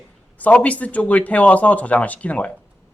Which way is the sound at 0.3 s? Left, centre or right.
Centre.